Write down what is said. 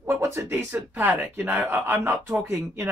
What's a decent paddock? You know, I'm not talking, you know,